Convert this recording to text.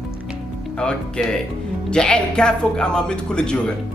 Okay, jaceyl kaa fog ama mid kula jooga?